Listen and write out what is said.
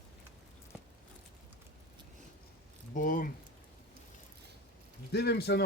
Бо дивимося на